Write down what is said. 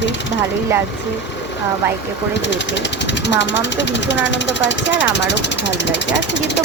বেশ ভালোই লাগছে বাইকে করে যেতে। মাম্মাম তো ভীষণ আনন্দ পাচ্ছে আর আমারও খুব ভালো লাগছে। আর সুদীপ তো।